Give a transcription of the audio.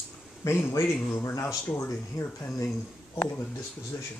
Main waiting room are now stored in here pending ultimate disposition.